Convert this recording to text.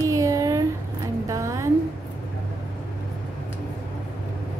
Here, I'm done.